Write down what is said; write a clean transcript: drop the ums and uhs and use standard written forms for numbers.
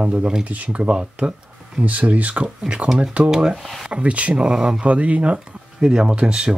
Da 25 watt. Inserisco il connettore vicino alla lampadina, vediamo tensione.